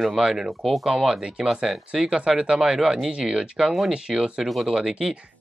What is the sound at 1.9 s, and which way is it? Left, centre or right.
Speech, right.